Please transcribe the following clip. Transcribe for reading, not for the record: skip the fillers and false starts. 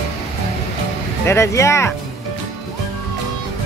Dede Zia.